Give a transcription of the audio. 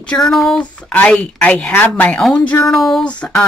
Journals. I have my own journals.